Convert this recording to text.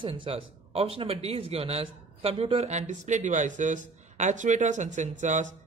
Sensors. Option number D is given as computer and display devices, actuators and sensors,